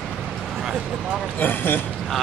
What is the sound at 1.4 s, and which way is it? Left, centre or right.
Speech, left.